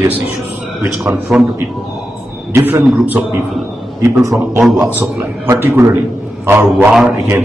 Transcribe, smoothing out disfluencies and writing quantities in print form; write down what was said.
Issues which confront the people, different groups of people, people from all walks of life, particularly our war against.